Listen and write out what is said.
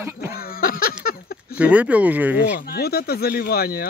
Ты выпил уже или О, вот это заливание.